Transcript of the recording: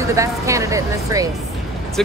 The best candidate in this race.